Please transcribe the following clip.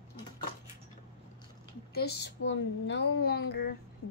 This will no longer